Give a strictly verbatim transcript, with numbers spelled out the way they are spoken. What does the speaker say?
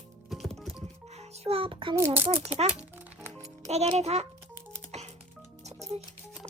슈화 포카는 여러분, 제가 네 개를 다.